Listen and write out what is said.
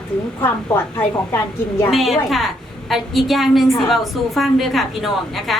ถึงความปลอดภัยของการกินยา แม่น ด้วย ค่ะอีกอย่างหนึ่งสิเว้าสู่ฟังเด้อค่ะพี่น้องนะคะ